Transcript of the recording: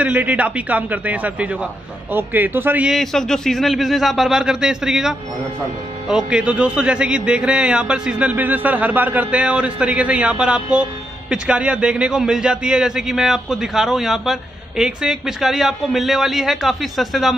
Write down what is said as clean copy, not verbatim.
Related आप ही काम करते हैं सब चीज़ों का। ओके, तो सर ये इस वक्त जो सीजनल बिजनेस आप हर बार करते हैं इस तरीके का? हर साल। ओके, तो दोस्तों जैसे कि देख रहे हैं यहाँ पर seasonal business sir हर बार करते हैं और इस तरीके से यहाँ पर आपको पिचकारियाँ देखने को मिल जाती है। जैसे कि मैं आपको दिखा रहा हूँ यहाँ पर एक से एक पिचकारी आपको मिलने वाली है काफ़ी सस्ते दाम।